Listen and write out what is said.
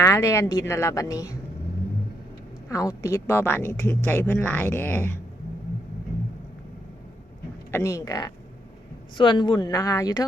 าแล่นดินแล้วล่ะบัดนี้ เอาติดบ่บัดนี้ ถืกใจเพิ่นหลายเด้ อันนี้ก็ส่วนวุ้นนะคะ อยู่เทิง